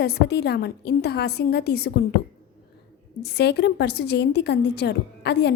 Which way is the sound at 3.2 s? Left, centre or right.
Left.